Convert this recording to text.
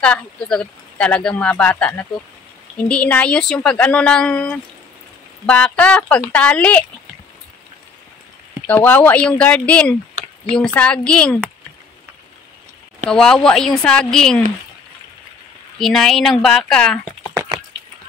Ito talagang mga bata na to. Hindi inayos yung pag ano ng baka, pagtali. Kawawa yung garden, yung saging. Kawawa yung saging. Kinain ng baka.